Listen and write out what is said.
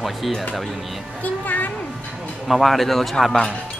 หัวขี้เนี่ยแต่ว่าอย่างนี้ กินกัน มาว่าได้เรื่องรสชาติบ้าง